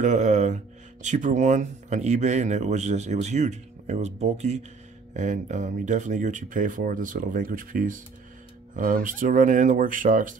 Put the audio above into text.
A cheaper one on eBay, and it was huge. It was bulky, and you definitely get what you pay for this little Vanquish piece. Still running in the work shocks.